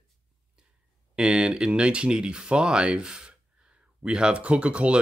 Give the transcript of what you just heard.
And in 1985, we have Coca-Cola